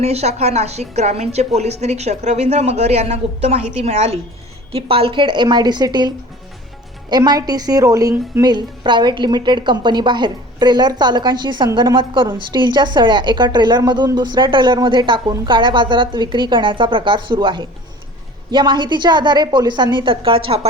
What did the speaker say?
गुन्हे शाखा नाशिक ग्रामीणचे पोलीस निरीक्षक रवींद्र मगर यांना गुप्त माहिती मिळाली की Palkhed MIDCतील MITC rolling mill private limited कंपनीबाहेर trailer चालकांशी संगनमत करून स्टीलच्या सळ्या एका ट्रेलरमधून दुसऱ्या ट्रेलरमध्ये टाकून काळ्या बाजारात विक्री करण्याचा प्रकार सुरू आहे. या माहितीच्या आधारे पोलिसांनी तत्काळ छापा.